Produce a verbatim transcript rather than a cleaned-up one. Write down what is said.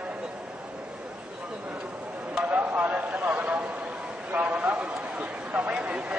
బాగా ఆలస్యం అగును. కావున సమయం.